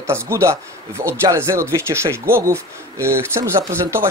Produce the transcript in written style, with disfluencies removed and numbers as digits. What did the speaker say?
Zguda w oddziale 0206 Głogów. Chcemy zaprezentować